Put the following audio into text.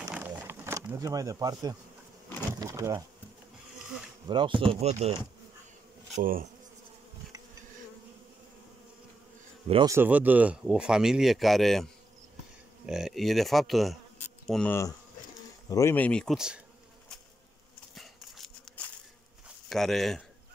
Mergem mai departe, pentru că vreau să văd o familie care e de fapt un roi mai micuț care